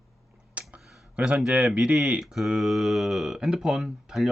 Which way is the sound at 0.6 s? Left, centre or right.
Right.